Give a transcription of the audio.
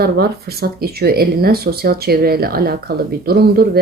Var. Fırsat geçiyor eline. Sosyal çevreyle alakalı bir durumdur ve